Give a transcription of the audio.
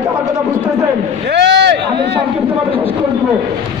আমার কথা বুঝতেছেন? আমি সংক্ষিপ্তভাবে শেষ করে দিব।